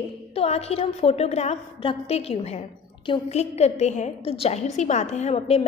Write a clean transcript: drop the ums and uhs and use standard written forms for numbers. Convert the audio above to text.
तो आखिर हम फ़ोटोग्राफ रखते क्यों हैं, क्यों क्लिक करते हैं? तो जाहिर सी बात है हम अपने।